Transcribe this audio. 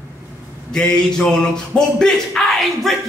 Gauge on them. Well, bitch, I ain't Ricky.